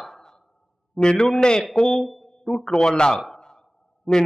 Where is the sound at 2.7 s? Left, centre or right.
Centre.